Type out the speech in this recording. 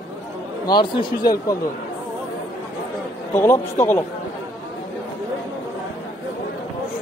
Нарысы 350 болду. Тоголок, тоголок.